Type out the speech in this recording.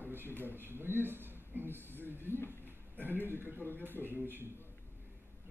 Галича. Но есть среди них люди, которым я тоже очень